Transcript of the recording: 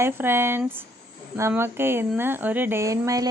hi friends, നമുക്ക് ഇന്ന് ഒരു day in my